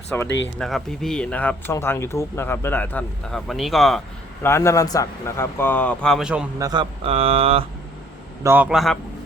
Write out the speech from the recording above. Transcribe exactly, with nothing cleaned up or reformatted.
สวัสดีนะครับพี่ๆนะครับช่องทาง YouTube นะครับหลายๆท่านนะครับ วันนี้ก็ร้านนรันศักดิ์นะครับ ก็พามาชมนะครับเออ ดอกละครับ